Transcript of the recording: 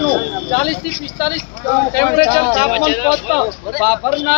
40થી 45 temperature તાપમાન પહોંચતા ભાભરના.